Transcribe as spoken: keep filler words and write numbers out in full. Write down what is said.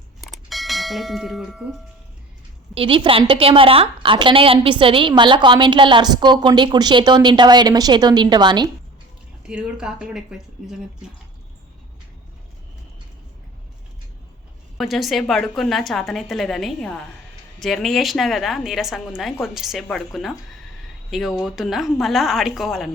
ఆకలి అవుతుంది తిరుగుడుకు. ఇది ఫ్రంట్ కెమెరా అట్లనే కనిపిస్తుంది. మళ్ళీ కామెంట్లలో అరుసుకోకండి, కుడి చేతితో తింటావా ఎడమ చేతితో తింటావా అని. తిరుగుడుకు ఆకలి కూడా ఎక్కువ అవుతుంది నిజంగా చెప్తున్నా. కొంచెం సేపు పడుకున్నా, చేతనైతలేదని. జర్నీ చేసినా కదా నీరసంగా ఉందని కొంచెం సేపు పడుకున్నా. ఇక పోతున్నా, మళ్ళీ ఆడుకోవాలన్నమాట.